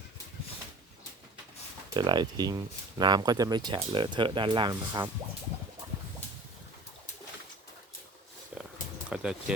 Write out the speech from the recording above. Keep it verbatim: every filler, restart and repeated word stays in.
จะไหลทิ้งน้ำก็จะไม่แฉะเลอะเทอะด้านล่างนะครับ ก็จะเช็ด